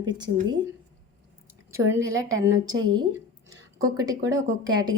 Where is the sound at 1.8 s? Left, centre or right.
Right.